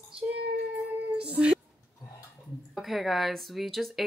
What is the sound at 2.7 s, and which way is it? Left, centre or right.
A woman's voice, centre.